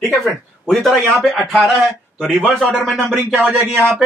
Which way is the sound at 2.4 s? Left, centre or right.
Centre.